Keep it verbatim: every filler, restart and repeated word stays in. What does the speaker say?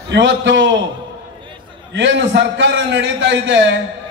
ಇವತ್ತು ಏನು ಸರ್ಕಾರ ನಡೀತಾ ಇದೆ.